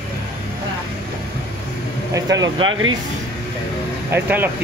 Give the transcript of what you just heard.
Ahí están los bagris. Ahí están las.